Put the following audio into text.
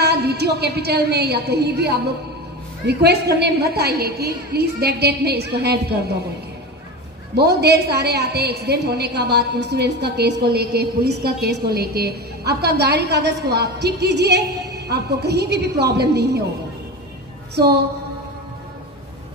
DTO capital में या कहीं भी आप लोग रिक्वेस्ट करने मत आइए कि please that date में इसको हेल्प कर दो बोल के। बहुत देर सारे आते हैं एक्सीडेंट होने का बाद, इंश्योरेंस का केस को लेके, पुलिस का केस को लेके। आपका गाड़ी कागज को आप ठीक कीजिए, आपको कहीं भी प्रॉब्लम नहीं होगा। सो।